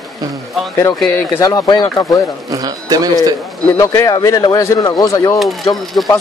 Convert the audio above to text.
Pero que sea los apoyen acá afuera. ¿Teme usted? No crea, mire, le voy a decir una cosa, yo paso.